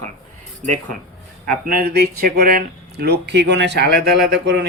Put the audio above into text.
দেখুন, আপনারা যদি ইচ্ছে করেন লক্ষ্মী গণেশ আলাদা আলাদা করে।